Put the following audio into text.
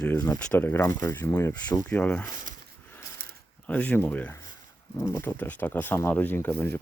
Jest na czterech ramkach, zimuje pszczółki, ale zimuje. No bo to też taka sama rodzinka będzie.